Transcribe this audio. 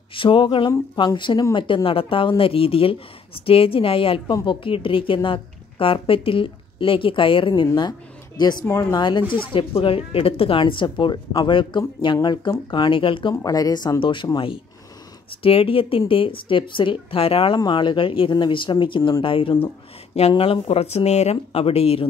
ഷോകളും ഫംഗ്ഷനും മറ്റും നടത്താവുന്ന രീതിയിൽ സ്റ്റേജിനായി അല്പം പൊക്കിയിട്ടിരിക്കുന്ന കാർപ്പറ്റിലേക്ക് കയറി നിന്ന് ജസ്മോൾ നാലഞ്ച് സ്റ്റെപ്പുകൾ എടുത്തു കാണിച്ചപ്പോൾ അവൾക്കും ഞങ്ങൾക്കും കാണികൾക്കും വളരെ സന്തോഷമായി. സ്റ്റേഡിയത്തിന്റെ സ്റ്റെപ്സിൽ ധാരാളം ആളുകൾ ഇരുന്ന് വിശ്രമിക്കുന്നുണ്ടായിരുന്നു. ഞങ്ങളും കുറച്ചുനേരം അവിടെയിരുന്നു.